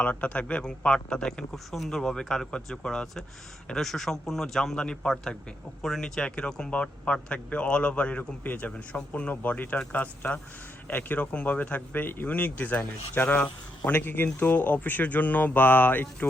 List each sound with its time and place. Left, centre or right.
0.0 s a man's voice: left
0.9 s speech: centre
1.5 s speech: centre
1.9 s speech: centre
4.8 s speech: left
6.1 s speech: left
8.4 s a man's voice: left
9.4 s speech: left
12.0 s speech: left
12.3 s speech: left
13.9 s speech: left